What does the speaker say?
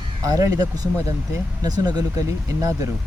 ಅರಳಿದ ಕುಸುಮದಂತೆ ನಸುನಗಲು ಕಲಿ ಇನ್ನಾದರೂ.